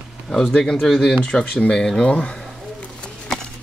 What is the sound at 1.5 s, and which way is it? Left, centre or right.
Speech, left.